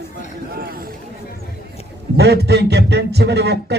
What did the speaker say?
Both team captain చివరి ఒక్క.